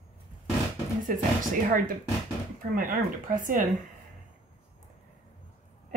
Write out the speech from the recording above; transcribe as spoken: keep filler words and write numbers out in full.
This is actually hard to, for my arm to press in.